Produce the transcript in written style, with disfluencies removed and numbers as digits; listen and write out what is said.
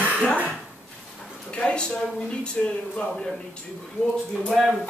Yeah? Okay, so we need to, well, we don't need to, but you ought to be aware of